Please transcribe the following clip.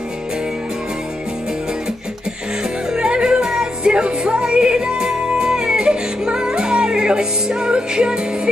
River was divided, my heart was so confused.